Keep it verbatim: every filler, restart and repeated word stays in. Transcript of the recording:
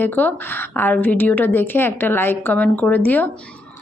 থেকো, আর ভিডিওটা দেখে একটা লাইক কমেন্ট করে দিও।